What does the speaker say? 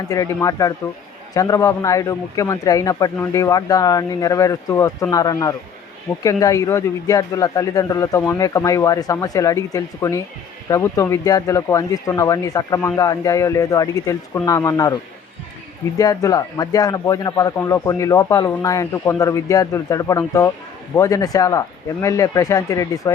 రెడ్డి మాట్లాడుతూ చంద్రబాబు నాయుడు ముఖ్యమంత్రి అయినప్పటి నుండి వాగ్దానాన్ని నెరవేరుస్తూ వస్తున్నారన్నారు. ముఖ్యంగా ఈరోజు విద్యార్థుల తల్లిదండ్రులతో మమేకమై వారి సమస్యలు అడిగి తెలుసుకుని ప్రభుత్వం విద్యార్థులకు అందిస్తున్నవన్నీ సక్రమంగా అందాయో లేదో అడిగి తెలుసుకున్నామన్నారు. విద్యార్థుల మధ్యాహ్న భోజన పథకంలో కొన్ని లోపాలు ఉన్నాయంటూ కొందరు విద్యార్థులు తెలపడంతో భోజనశాల ఎమ్మెల్యే ప్రశాంతిరెడ్డి.